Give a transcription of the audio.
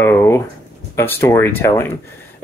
Of storytelling.